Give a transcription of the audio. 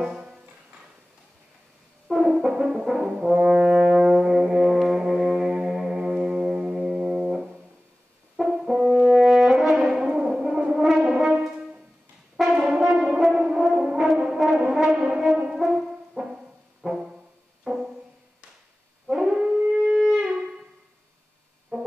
(no speech)